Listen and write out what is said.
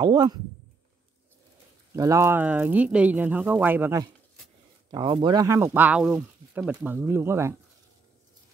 Á. Rồi lo giết đi nên không có quay bạn ơi. Trời ơi, bữa đó hái một bao luôn, cái bịch bự luôn các bạn.